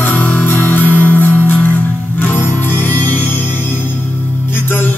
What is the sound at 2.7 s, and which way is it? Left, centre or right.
Music, left.